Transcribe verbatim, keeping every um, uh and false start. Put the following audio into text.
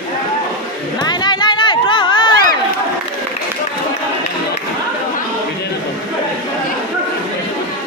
Nai nai nai nai, draw.